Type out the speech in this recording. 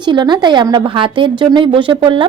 ছিল না, তাই আমরা ভাতের জন্যই বসে পড়লাম।